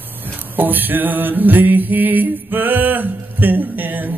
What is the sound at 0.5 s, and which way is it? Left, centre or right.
Mantra, right.